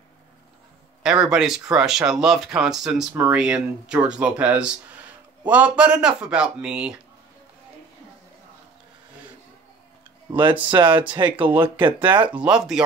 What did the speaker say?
Everybody's crush. I loved Constance Marie and George Lopez. Well, but enough about me. Let's take a look at that. Love the